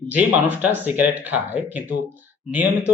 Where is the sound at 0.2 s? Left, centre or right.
Centre.